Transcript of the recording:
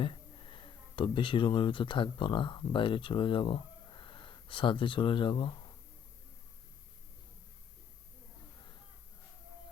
তো বেশি রুমের ভিতর থাকবো না, বাইরে চলে যাব, ছাদে চলে যাব।